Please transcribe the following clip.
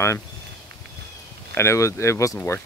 Time, and it wasn't working.